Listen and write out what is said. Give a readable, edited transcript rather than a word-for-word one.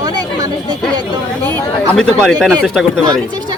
অনেক মানুষ দেখি একদম ভিড়। আমি তো পারি, তাই না? চেষ্টা করতে পারি। আমি চেষ্টা।